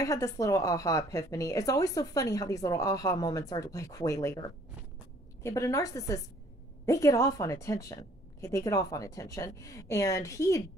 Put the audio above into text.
I had this little aha epiphany. It's always so funny how these little aha moments are like way later. Okay, but a narcissist, they get off on attention. Okay, they get off on attention. And he